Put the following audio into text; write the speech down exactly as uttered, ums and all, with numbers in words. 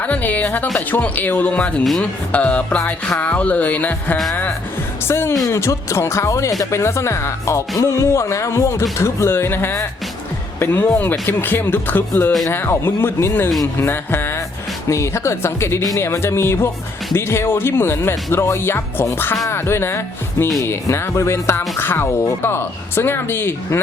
นั่นเองนะฮะตั้งแต่ช่วงเอวลงมาถึงเอ่อปลายเท้าเลยนะฮะซึ่งชุดของเขาเนี่ยจะเป็นลักษณะออกม่วงๆนะม่วงทึบๆเลยนะฮะ เป็นม่วงแบบเข้มๆทึบๆเลยนะฮะออกมืดๆนิดนึงนะฮะนี่ถ้าเกิดสังเกตดีๆเนี่ยมันจะมีพวก detail ที่เหมือนแบบรอยยับของผ้าด้วยนะ นี่นะบริเวณตามเข่าก็สวยงามดี